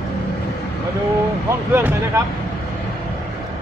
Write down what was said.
มาดูห้องเครื่องกันนะครับ